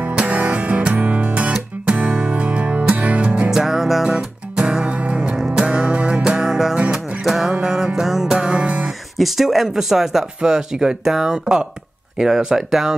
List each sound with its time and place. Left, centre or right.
0.0 s music: right
3.4 s music: centre
4.8 s music: right
8.8 s speech: centre